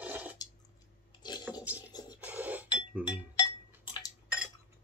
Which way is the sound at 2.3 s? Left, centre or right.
Centre.